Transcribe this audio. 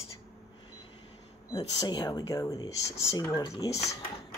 Let's see how we go with this. Let's see what it is.